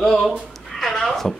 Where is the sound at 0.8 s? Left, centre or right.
Centre.